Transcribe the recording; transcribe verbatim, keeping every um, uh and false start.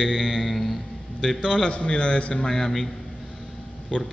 De todas las unidades en Miami, porque